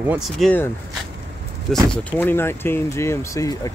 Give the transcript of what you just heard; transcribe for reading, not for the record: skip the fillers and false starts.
Once again, this is a 2019 GMC.